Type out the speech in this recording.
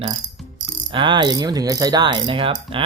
นะอย่างนี้มันถึงจะใช้ได้นะครับ